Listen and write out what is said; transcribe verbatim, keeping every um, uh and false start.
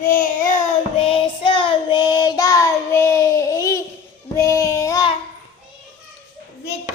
वेळ, वेस, वेडा, वेळी, वेळा.